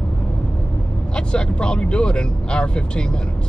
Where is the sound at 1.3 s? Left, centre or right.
Left.